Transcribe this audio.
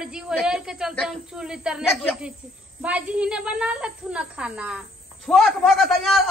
जी होय के चलते हम चूल्ही तर नहीं बैठे छी। भाईजी हिने बना लेथु ना खाना। छोट भऽ गेल तऽ यार।